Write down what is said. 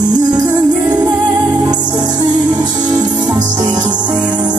Ne connaît les secrets, un Français qui sait.